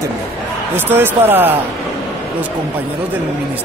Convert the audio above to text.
Esto es para los compañeros del Ministerio.